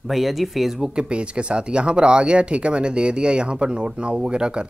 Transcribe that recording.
भैया जी फेसबुक के पेज के साथ। यहाँ पर आ गया, ठीक है, मैंने दे दिया। यहाँ पर नोट now वगैरह करते।